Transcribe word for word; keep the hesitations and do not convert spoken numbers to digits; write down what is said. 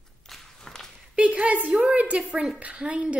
Because you're a different kind